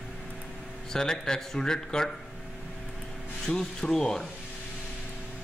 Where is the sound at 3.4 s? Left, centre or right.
Centre.